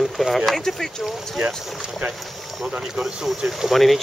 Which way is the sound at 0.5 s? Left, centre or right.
Centre.